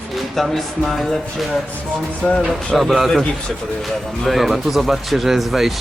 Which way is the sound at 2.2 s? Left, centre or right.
Right.